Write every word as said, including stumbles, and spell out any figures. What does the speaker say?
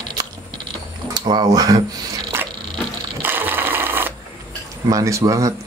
Wow. Manis banget.